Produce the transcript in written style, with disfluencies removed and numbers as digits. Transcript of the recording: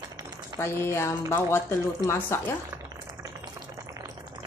Supaya yang bawah telur tu masak ya.